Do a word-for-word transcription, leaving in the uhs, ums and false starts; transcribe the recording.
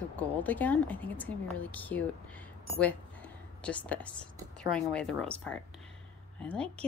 Gold again. I think it's gonna be really cute with just this, throwing away the rose part. I like it.